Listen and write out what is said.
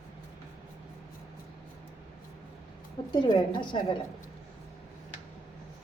ഒത്തിരി വേണ്ട, ശകലം.